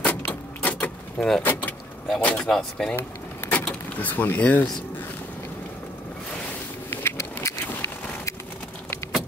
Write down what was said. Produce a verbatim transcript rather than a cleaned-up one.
Look at that. That one is not spinning. This one is.